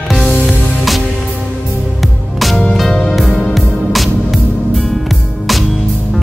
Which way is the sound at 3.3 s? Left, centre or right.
Centre.